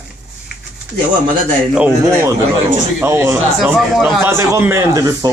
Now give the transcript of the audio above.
Sì, voi m'ata dare il numero di telefono. Oh, non fate commenti, per favore.